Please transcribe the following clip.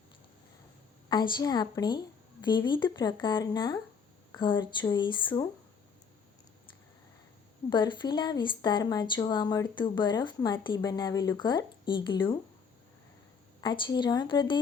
આજે આપણે વિવિધ પ્રકારના ઘર જોઈશું. બર્ફીલા વિસ્તારમાં જોવા મળતું બરફમાંથી બનાવેલું ઘર ઈગ્લુ. આ છે રણ પ્રદેશ.